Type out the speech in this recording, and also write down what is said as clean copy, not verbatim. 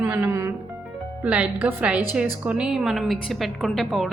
మనం లైట్గా ఫ్రై చేసుకొని మనం మిక్సీ పెట్టుకుంటే పౌడర్.